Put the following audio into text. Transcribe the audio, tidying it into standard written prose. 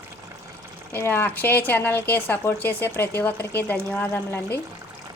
అక్షయ ఛానల్కి సపోర్ట్ చేసే ప్రతి ఒక్కరికి ధన్యవాదములండి.